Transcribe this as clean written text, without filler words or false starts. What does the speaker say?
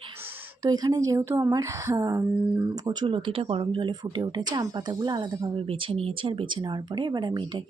তো এখানে যেহেতু আমার কচুর লতিটা গরম জলে ফুটে উঠেছে, আম পাতাগুলো আলাদাভাবে বেছে নিয়েছি। আর বেছে নেওয়ার পরে এবার আমি এটাকে